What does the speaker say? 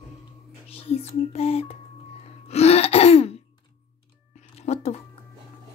He's so bad. What the fuck?